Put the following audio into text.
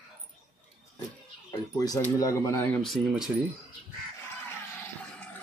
आज पोई साग मिला के बनाएंगे हम सिंगी मछली।